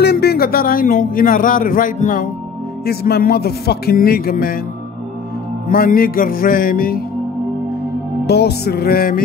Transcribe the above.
Mbinga that I know in Harare right now is my motherfucking nigga, man. My nigga Remy. Boss Remy.